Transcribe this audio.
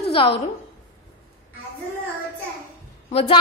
तुझं आवरून? मग जा.